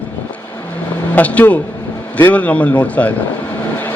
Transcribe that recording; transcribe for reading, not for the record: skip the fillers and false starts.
ಅಷ್ಟು ದೇವರು ನಮ್ಮನ್ನು ನೋಡ್ತಾ ಇದ್ದಾರೆ.